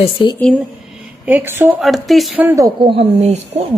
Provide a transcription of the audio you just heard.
ऐसे इन 138 फंदों को हमने इसको